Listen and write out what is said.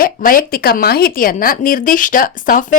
ವೈಯಕ್ತಿಕ ಮಾಹಿತಿಯನ್ನ ನಿರ್ದಿಷ್ಟ ಸಾಫ್ಟ್ವೇರ್.